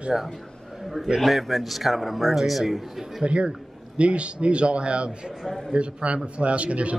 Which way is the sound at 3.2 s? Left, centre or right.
Right.